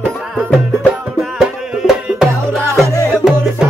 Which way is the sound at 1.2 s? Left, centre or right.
Centre.